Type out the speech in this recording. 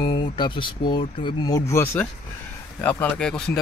তাৰপিছত স্পৰ্ট, এইবোৰ মোডবোৰ আছে। আপোনালোকে একো চিন্তা।